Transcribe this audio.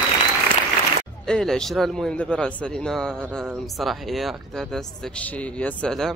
إيه العشرة. المهم دابا راه سالينا المسرحية هكذا داز داكشي يا سلام.